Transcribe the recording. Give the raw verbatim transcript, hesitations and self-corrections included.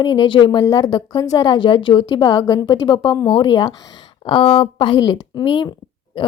जय मल्हार, दख्खनचा राजा, ज्योतिबा, गणपती बाप्पा मोरया पाहिलेत मी.